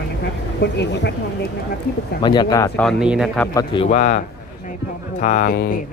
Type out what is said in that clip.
นะครับพลเอกนิพัฒน์ทองเล็กนะครับที่ปรึกษา บรรยากาศตอนนี้นะครับก็ถือว่า ทาง